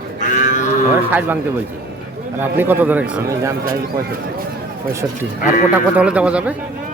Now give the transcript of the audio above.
ওরা 60 ভাঙতে বলছি। আর আপনি কত ধরে গেছেন? আমি দাম চাইছি 65। 65। আর ওটা কত হলে দেওয়া যাবে?